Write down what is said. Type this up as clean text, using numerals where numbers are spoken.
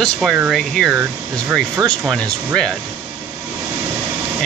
This wire right here, this very first one is red.